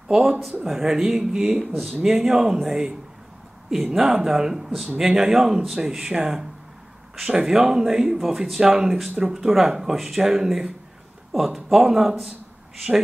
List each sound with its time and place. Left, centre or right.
0.1 s speech: centre